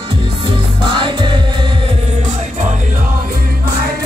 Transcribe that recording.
This is my day. All along in my.